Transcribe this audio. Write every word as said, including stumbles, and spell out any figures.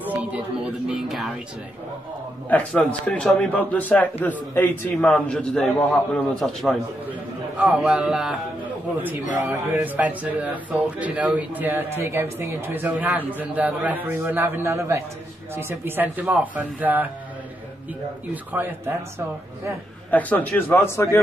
He did more than me and Gary today. Excellent. Can you tell me about the sec- the A team manager today? What happened on the touchline? Oh, well, uh, all the team were arguing, and Spencer uh, thought, you know, he'd uh, take everything into his own hands, and uh, the referee wasn't having none of it. So he simply sent him off, and uh, he, he was quiet then, so, yeah. Excellent. Cheers, lads. Thank you.